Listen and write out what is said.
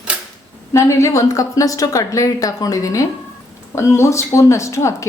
ನಾನಿಲ್ಲಿ 1 ಕಪ್ನಷ್ಟು ಕಡಲೆ ಹಿಟ್ಟು ಹಾಕ್ಕೊಂಡಿದ್ದೀನಿ, ಒಂದು 3 ಸ್ಪೂನ್ನಷ್ಟು ಅಕ್ಕಿ.